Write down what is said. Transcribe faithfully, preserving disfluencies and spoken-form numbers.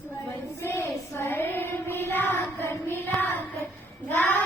स्वर से स्वर मिलाकर मिलाकर। गा।